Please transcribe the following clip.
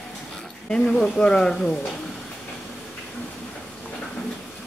Then we'll go to.